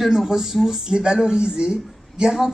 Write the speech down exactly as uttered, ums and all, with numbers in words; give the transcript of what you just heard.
Nos ressources, les valoriser, garantir.